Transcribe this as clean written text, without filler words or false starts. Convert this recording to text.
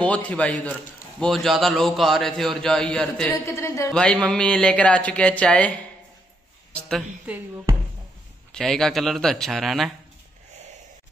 बहुत थी भाई उधर, बहुत ज्यादा लोग आ रहे थे और जा ही रहे थे। कितने देर। भाई मम्मी लेकर आ चुके हैं चाय। चाय का कलर तो अच्छा रहा ना।